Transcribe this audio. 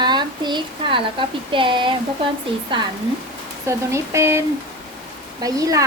พริกค่ะ แล้วก็พริกแดงเพื่อเพิ่มสีสัน ส่วนตรงนี้เป็น ใบยี่หร่า